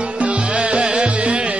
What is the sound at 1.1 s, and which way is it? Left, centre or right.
Carnatic music, right.